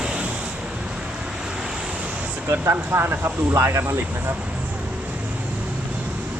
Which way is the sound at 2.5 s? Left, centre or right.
Right.